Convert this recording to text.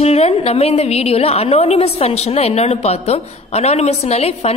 Children, நம்ம இந்த வீடியோல அனானிமஸ் ஃபங்க்ஷன்னா என்னன்னு பார்த்தோம். அனானிமஸ்னாலே.